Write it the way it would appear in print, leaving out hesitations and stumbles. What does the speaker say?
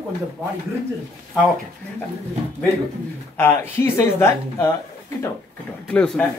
கொஞ்சம் பாடி விரிஞ்சிருக்கும். Okay, very good. He says that.